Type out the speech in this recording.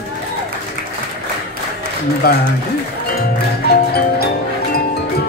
Thank you.